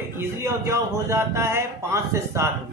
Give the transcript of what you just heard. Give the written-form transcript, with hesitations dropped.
Easily absorb हो जाता है 5 से 7।